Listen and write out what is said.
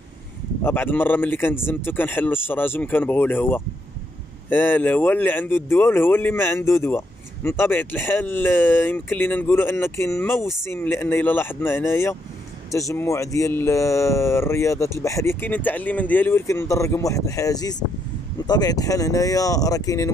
بعض المرة ملي كنتزمتو كنحلوا الشراجم كنبغوا الهواء، الهواء اللي عنده الدواء والهواء اللي ما عنده دواء. من طبيعة الحال يمكن لينا نقولوا ان كاين موسم، لأن الا لاحظنا هنايا تجمع ديال الرياضات البحرية، كاينين تاع اليمين ديالي ولكن ندرقهم واحد الحاجز. من طبيعة الحال هنايا راه كاينين.